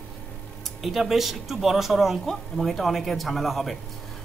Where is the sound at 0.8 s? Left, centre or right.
Centre.